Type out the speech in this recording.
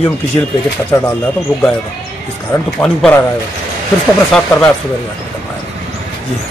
हम किसी पैकेट कचरा डाल रहा था, रुक गया था, इस कारण तो पानी ऊपर आ गया था। फिर उसको अपने साफ करवाया, सुबह जाकर करवाया। जी।